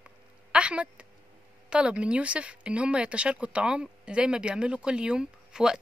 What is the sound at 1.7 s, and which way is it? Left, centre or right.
Speech, centre.